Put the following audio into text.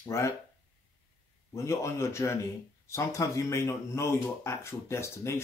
right? When you're on your journey, sometimes you may not know your actual destination.